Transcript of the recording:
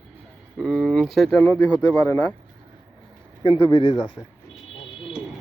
সেটা নদী হতে পারে না, কিন্তু ব্রিজ আছে।